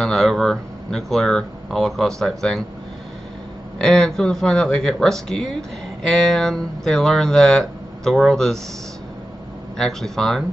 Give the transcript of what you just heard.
Over, nuclear holocaust type thing. And come to find out, they get rescued, and they learn that the world is actually fine.